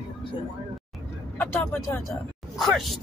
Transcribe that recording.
Christ.